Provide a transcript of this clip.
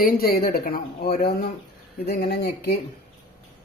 ചെയ്തെടുക്കണം. ഓരോന്നും ഇതിങ്ങനെ ഞെക്കി.